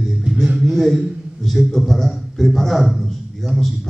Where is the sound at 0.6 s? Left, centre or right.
Centre.